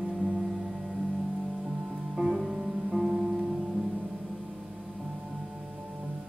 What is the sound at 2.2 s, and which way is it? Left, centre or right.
Music, right.